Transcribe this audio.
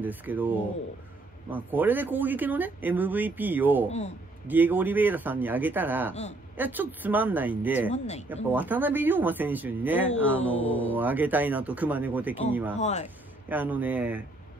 ですけど、まあ、これで攻撃のね、MVP をディエゴ・オリベイラさんにあげたら、いや、ちょっとつまんないんで、つまんない。やっぱ渡辺龍馬選手にね、あげたいなと、熊猫的には。はい。あのね、